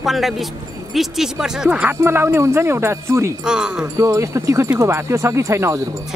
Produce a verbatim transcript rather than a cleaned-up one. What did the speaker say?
पन्ध्र बिस बिस तिस वर्ष। त्यो हातमा लाउने हुन्छ नि एउटा चुरी, त्यो यस्तो तिखो तिखो भए त्यो छ कि छैन हजुरको?